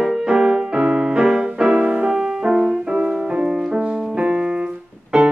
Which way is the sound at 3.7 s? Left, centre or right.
Right.